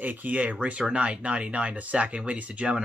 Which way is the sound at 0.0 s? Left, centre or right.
Right.